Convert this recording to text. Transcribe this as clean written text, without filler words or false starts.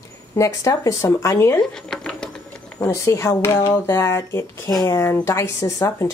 Next up is some onion. I want to see how well that it can dice this up into